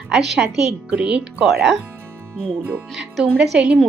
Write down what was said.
আর সাথে গ্রেট করা মূলো। তোমরা চাইলে।